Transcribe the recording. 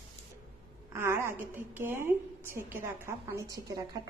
আর আগে থেকে ছেঁকে রাখা, পানি ছেঁকে রাখা।